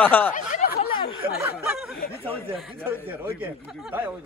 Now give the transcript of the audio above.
འདི་ཚ་བོ་ཟེར། འདི་ཚ་བོ་ཟེར། ཨོ་ཀེ། ད་ཡག་པོ།